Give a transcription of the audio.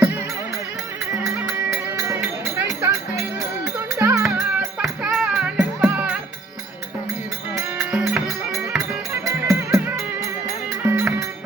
உன்னைத்தான் திருந்துண்டார் பக்கான் என்பார்.